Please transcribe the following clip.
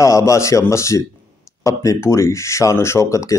अब्बासिया मस्जिद अपनी पूरी शान शौकत के।